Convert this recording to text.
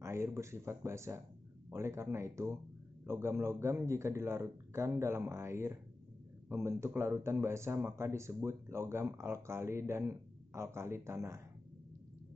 Air bersifat basa. Oleh karena itu, logam-logam jika dilarutkan dalam air membentuk larutan basa maka disebut logam alkali dan alkali tanah.